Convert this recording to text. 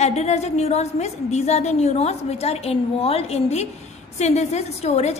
Adrenergic neurons means these are the neurons which are involved in the synthesis, storage.